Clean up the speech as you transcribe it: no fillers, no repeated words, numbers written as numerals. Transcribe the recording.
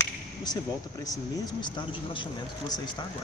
Você volta para esse mesmo estado de relaxamento que você está agora.